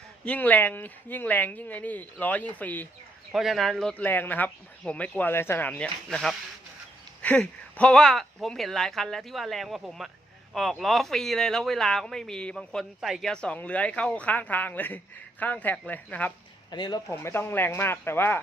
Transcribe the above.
ยิ่งแรงยิ่งแรงยิ่งไอ้นี่ล้อยิ่งฟรี เพราะฉะนั้นรถแรงนะครับ ผมไม่กลัวเลยสนามเนี้ยนะครับ เพราะว่าผมเห็นหลายคันแล้วที่ว่าแรงกว่าผมอะออกล้อฟรีเลยแล้วเวลาก็ไม่มีบางคนใส่เกียร์สองเลื้อยเข้าข้างทางเลย ข้าง track เลยนะครับ อันนี้รถผมไม่ต้องแรงมากแต่ว่า